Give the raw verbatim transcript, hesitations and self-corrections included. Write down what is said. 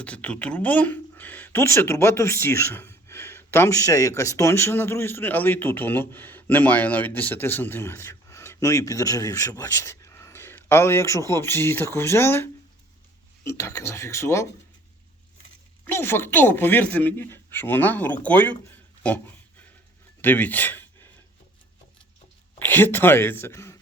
Ту трубу. Тут ще труба товстіша. Там ще якась тоньша на другій стороні, але і тут воно не має навіть десяти сантиметрів. Ну і підржавівши, бачите. Але якщо хлопці її тако взяли, так зафіксував. Ну, факт того, повірте мені, що вона рукою. О, дивіться. Хитається.